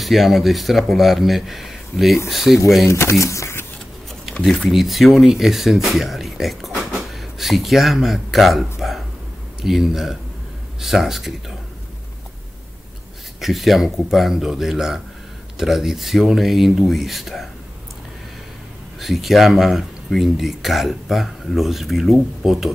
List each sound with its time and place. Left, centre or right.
0.0 s speech: centre
2.9 s speech: left
4.3 s speech: centre
13.4 s speech: centre
18.9 s speech: centre